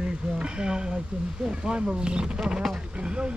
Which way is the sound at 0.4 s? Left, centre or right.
Right.